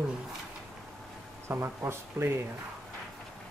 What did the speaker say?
Sama cosplay ya.